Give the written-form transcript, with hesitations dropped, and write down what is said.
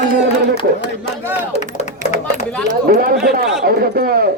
ಮೇಲೆ ಬರಬೇಕು. ಬಿಲಾಲ್ ಕೂಡ ಅವ್ರ ಜೊತೆ.